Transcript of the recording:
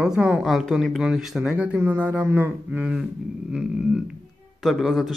Prozvao, ali to nije bilo ništa negativno naravno. To je bilo zato.